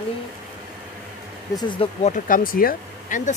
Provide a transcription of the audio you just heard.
This is the water comes here, and the